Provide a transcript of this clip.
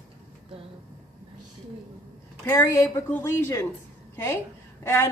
Periapical lesions, okay? And